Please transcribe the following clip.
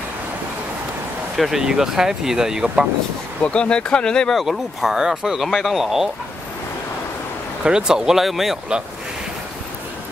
这是一个 happy 的一个 bar。我刚才看着那边有个路牌啊，说有个麦当劳，可是走过来又没有了。